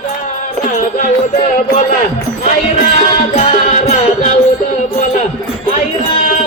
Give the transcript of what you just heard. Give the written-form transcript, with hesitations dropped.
राजा उद बोला, आई राजा राजा उद बोला, आई.